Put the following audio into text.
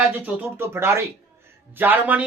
যে চতুর্থ Frederick Germany.